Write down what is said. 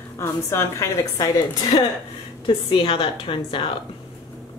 So I'm kind of excited to see how that turns out.